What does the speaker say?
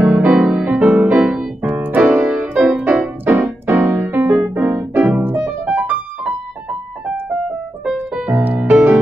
(no speech)